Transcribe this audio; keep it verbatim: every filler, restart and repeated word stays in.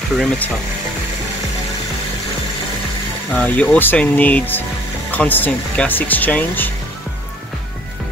Perimeter. Uh, you also need constant gas exchange.